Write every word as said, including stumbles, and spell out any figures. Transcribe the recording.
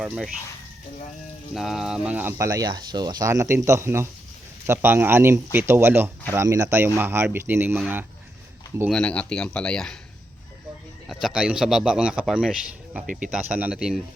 Farmers na mga ampalaya. So asahan natin to, no, sa pang-anim, pito, walo, marami na tayong ma-harvest din ng mga bunga ng ating ampalaya. At saka yung sa baba, mga ka-farmers, mapipitasan na natin.